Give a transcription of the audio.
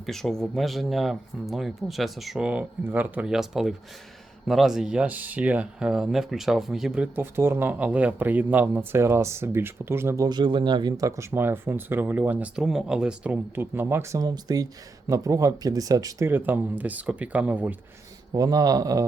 Пішов в обмеження, ну і виходить, що інвертор я спалив. Наразі я ще не включав гібрид повторно, але приєднав на цей раз більш потужний блок живлення. Він також має функцію регулювання струму, але струм тут на максимум стоїть, напруга 54, там десь з копійками вольт. Вона